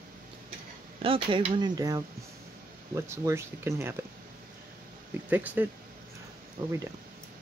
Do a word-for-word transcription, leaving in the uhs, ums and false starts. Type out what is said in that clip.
Okay, when in doubt, what's the worst that can happen? We fix it or we don't.